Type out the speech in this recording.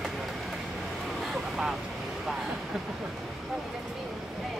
เปล่าเปล่า